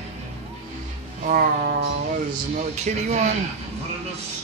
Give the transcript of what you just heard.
Oh, there's another kitty one.